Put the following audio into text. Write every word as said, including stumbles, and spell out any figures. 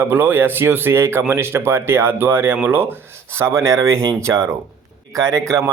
క్లబ్లో SUCI communist party ఆధ్వర్యంలో సభ నిర్వహించారు. ఈ కార్యక్రమ.